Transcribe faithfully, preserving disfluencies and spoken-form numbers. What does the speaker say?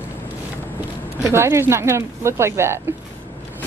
The glider's not gonna look like that.